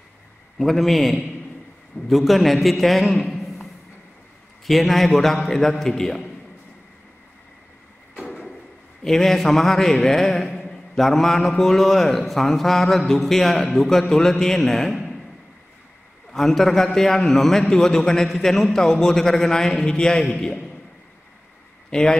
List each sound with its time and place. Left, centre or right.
0.6 s a man's voice: centre
4.6 s a man's voice: centre
9.0 s a man's voice: centre
16.3 s a man's voice: centre
21.9 s a man's voice: centre